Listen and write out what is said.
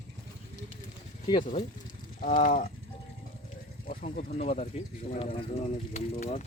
ঠিক আছে ভাই, অসংখ্য ধন্যবাদ আর কি সময় দেওয়ার জন্য। আপনাদের অনেক ধন্যবাদ।